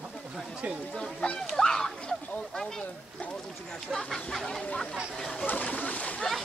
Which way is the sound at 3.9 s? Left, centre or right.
Centre.